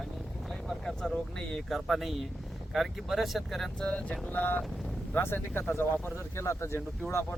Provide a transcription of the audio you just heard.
आणि कुठल्याही प्रकारचा रोग नाही आहे, करपा नाही आहे. कारण की बऱ्याच शेतकऱ्यांचं झेंडूला रासायनिक खताचा वापर जर केला तर झेंडू पिवळा पडतो.